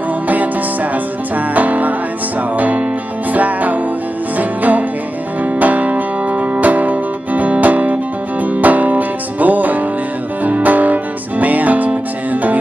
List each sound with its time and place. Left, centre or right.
1.5 s music: right